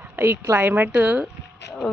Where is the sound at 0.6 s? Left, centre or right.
Right.